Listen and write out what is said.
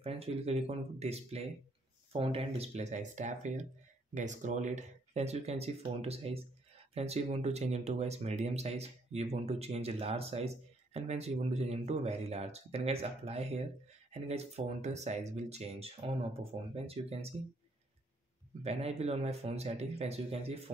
Friends, we'll click on display, font and display size. Tap here, guys, scroll it. Friends, you can see font size. Friends, you want to change into guys medium size, you want to change large size, and friends, you want to change into very large. Then guys, apply here, and guys, font size will change on Oppo phone. Friends, you can see when I will on my phone setting, friends, you can see.